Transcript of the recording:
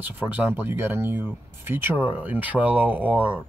So for example, you get a new feature in Trello, or